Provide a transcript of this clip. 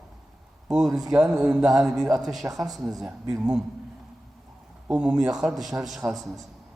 Bu rüzgarın önünde hani bir ateş yakarsınız ya, bir mum. O mumu yakar dışarı çıkarsınız.